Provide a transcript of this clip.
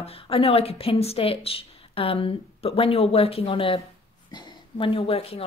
I know I could pin stitch, but when you're working on a